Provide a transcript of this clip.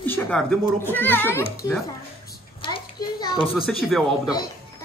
E chegaram, demorou um pouquinho, mas chegou, né? Então, se você tiver o álbum da...